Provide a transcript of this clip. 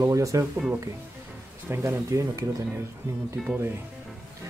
Lo voy a hacer por lo que está en garantía y no quiero tener ningún tipo de